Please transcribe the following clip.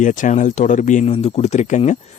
Channel தொடர்பு எண் வந்து கொடுத்துருக்கேங்க.